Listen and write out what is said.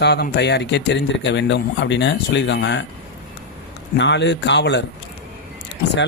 பிரசாதம் தயாரிக்க தெரிஞ்சிருக்க வேண்டும் அப்படின்னு சொல்லியிருக்காங்க. 4 காவலர்.